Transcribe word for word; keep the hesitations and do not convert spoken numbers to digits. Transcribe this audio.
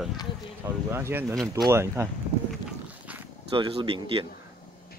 炒卤味，现在人很多哎，你看，这就是名店。